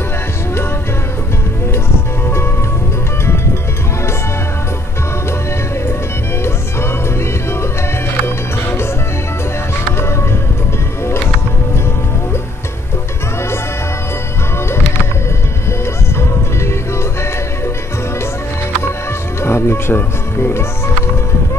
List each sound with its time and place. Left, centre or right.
15.8 s music: left
19.4 s music: left